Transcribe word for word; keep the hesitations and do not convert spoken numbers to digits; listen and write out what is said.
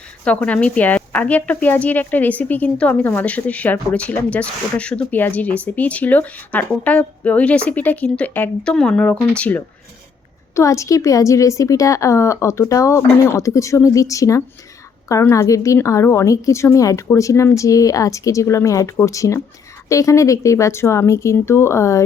তখন আমি পেঁয়াজ, আগে একটা পেঁয়াজির একটা রেসিপি কিন্তু আমি তোমাদের সাথে শেয়ার করেছিলাম, জাস্ট ওটা শুধু পেঁয়াজির রেসিপিই ছিল, আর ওটা ওই রেসিপিটা কিন্তু একদম অন্যরকম ছিল। তো আজকে পেঁয়াজির রেসিপিটা অতটাও মানে অত কিছু আমি দিচ্ছি না, কারণ আগের দিন আরও অনেক কিছু আমি অ্যাড করেছিলাম যে আজকে যেগুলো আমি অ্যাড করছি না। তো এখানে দেখতেই পাচ্ছ আমি কিন্তু।